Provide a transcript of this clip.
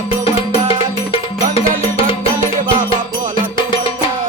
तो बंगाली, बंगाली बंगाली रे बाबा बोला तो बंगाली.